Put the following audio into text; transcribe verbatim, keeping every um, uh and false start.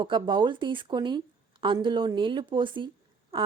ఒక బౌల్ తీసుకొని అందులో నీళ్లు పోసి.